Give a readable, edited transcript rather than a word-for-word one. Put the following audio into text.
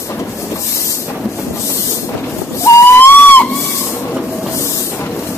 (no speech)